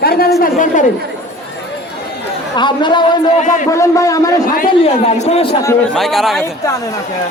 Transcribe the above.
আপনারা ওই নৌকা বলেন ভাই, আমার সাথে নিয়ে যান, সমস্যা কি? মাইক আর গেছে।